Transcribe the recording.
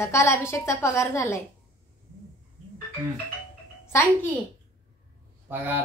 काल अभिषेकचा पगार झालाय. सांग की. पगार.